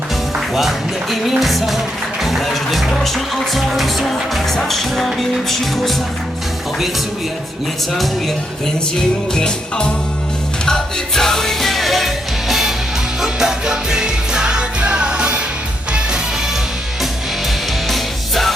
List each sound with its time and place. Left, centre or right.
1.4 s music: centre
9.3 s music: centre; by 15.4 s right
17.8 s music: centre